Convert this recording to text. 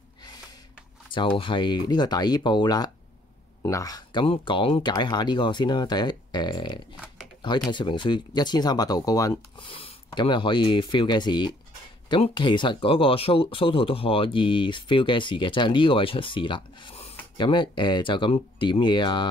就係呢個底部啦。嗱，咁講解下呢個先啦。第一，可以睇說明書，1300度高溫，咁又可以 fill gas。咁其實嗰個 Soto 都可以 fill gas 嘅，即係呢個位出事啦。咁咧就咁點嘢啊。